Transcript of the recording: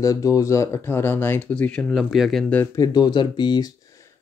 2018 9th position Olympia के अंदर, फिर 2020।